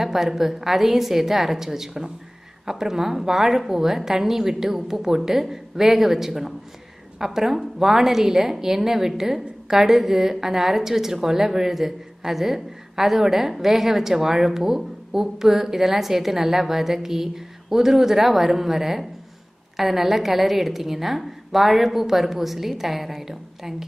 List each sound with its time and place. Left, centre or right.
0.0 s a woman's voice: centre